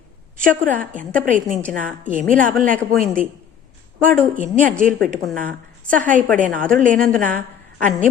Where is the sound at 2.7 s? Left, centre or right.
Centre.